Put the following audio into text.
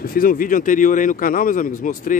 Eu fiz um vídeo anterior aí no canal, meus amigos, mostrei